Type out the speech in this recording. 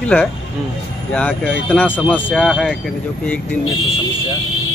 है। यहाँ का इतना समस्या है कि जो कि एक दिन में तो समस्या।